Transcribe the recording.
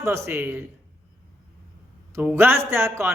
नसेल तर उगाच त्या.